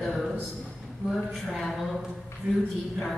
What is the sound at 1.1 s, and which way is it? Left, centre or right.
Speech, centre.